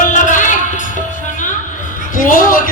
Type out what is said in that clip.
এই, শোনো। কি করবো?